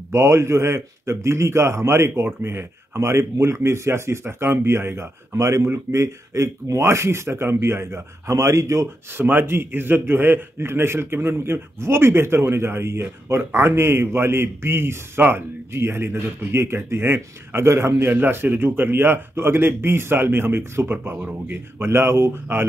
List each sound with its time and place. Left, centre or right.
0.1 s a man's voice: right
9.1 s a man's voice: right